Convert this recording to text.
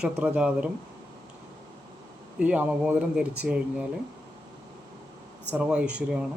നക്ഷത്രജാതരും ഈ ആമമോതിരം ധരിച്ചു കഴിഞ്ഞാൽ സർവ്വ ഐശ്വര്യമാണ്.